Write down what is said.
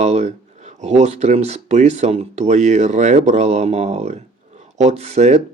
Гострим списом твої ребра ламали. Оцет.